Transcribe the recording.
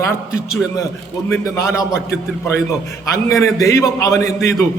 പ്രാർത്ഥിച്ചു എന്ന് 1-ന്റെ 4-ാം വാക്യത്തിൽ പറയുന്നു. അങ്ങനെ ദൈവം അവനെ എന്ത് ചെയ്തു?